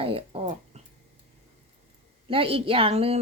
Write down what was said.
ออก แล้วอีกอย่างหนึ่ง